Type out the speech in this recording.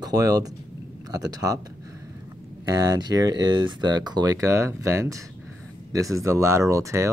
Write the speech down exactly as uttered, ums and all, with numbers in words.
Coiled at the top. And here is the cloaca vent. This is the lateral tail.